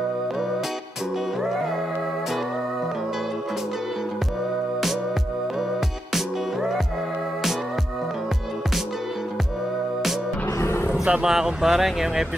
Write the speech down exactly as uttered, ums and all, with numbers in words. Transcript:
Sa mga kumpare, ngayong episode.